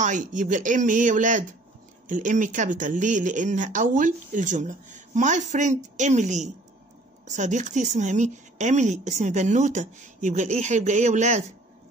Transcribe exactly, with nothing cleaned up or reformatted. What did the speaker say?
يبقى ال M إيه يا ولاد؟ ال M capital. ليه؟ لأنها أول الجملة. My friend Emily، صديقتي اسمها مين؟ ايميلي، اسم بنوته، يبقى ال E هيبقى إيه يا ولاد؟